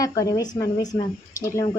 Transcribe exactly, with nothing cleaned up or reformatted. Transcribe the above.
કરે વૈશમાં ને વૈશમાં. એટલે હું.